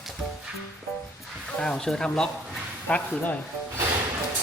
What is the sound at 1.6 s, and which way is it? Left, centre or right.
Speech, centre.